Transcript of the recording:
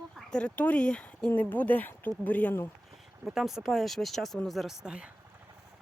Території і не буде тут бур'яну, бо там сапаєш весь час, воно заростає.